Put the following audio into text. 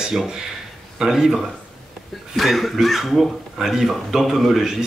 Un livre fait le tour, un livre d'entomologie.